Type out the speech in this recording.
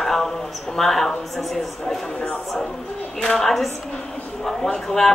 Albums, well, my album, since his is going to be coming out. So, you know, I just want to collaborate.